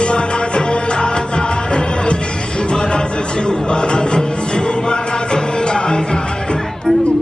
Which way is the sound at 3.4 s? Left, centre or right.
Left.